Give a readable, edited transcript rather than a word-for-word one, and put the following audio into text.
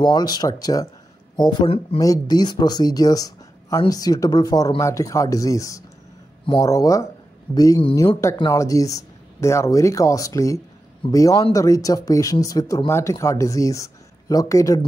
Wall structure often make these procedures unsuitable for rheumatic heart disease. Moreover, being new technologies, they are very costly, beyond the reach of patients with rheumatic heart disease located.